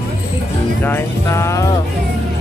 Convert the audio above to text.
Daming tao.